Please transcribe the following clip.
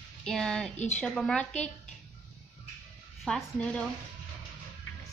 In supermarket, fast noodle.